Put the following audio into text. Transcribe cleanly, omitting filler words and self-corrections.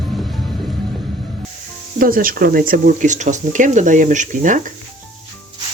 Do zeszklonej cebulki z czosnkiem dodajemy szpinak.